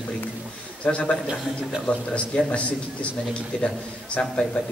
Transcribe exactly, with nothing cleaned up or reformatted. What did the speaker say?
Mereka. Sahabat-sahabat yang dirahmati oleh Allah Taala sekalian, masa kita sebenarnya kita dah sampai pada.